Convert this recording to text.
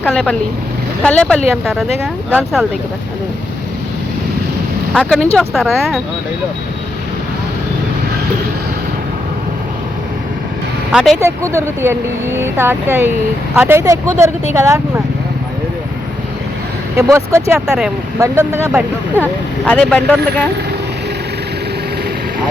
కల్లేపల్లి, కల్లేపల్లి అంటారు అదేగా, గంసాల దగ్గర. అదే అక్కడి నుంచి వస్తారా? అటైతే ఎక్కువ దొరుకుతాయండి ఈ తాటికాయ, అటైతే ఎక్కువ దొరుకుతాయి కదా అంటున్నా. బస్సుకొచ్చేస్తారేమో, బండి ఉందిగా, బండి అదే బండి ఉందిగా.